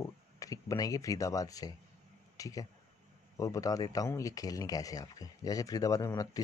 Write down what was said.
Trick बनाएंगे फरीदाबाद से, ठीक है। और बता देता हूँ ये खेलनी कैसे है आपके। जैसे फरीदाबाद में 29।